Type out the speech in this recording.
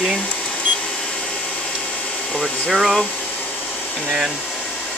Over to 0, and then